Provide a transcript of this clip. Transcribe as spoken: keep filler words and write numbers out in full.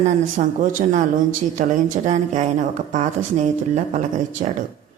నన్ను సంకోచం నాలోంచి తొలగించడానికి ఆయన ఒక పాత స్నేహితుల్లా పలకరించాడు.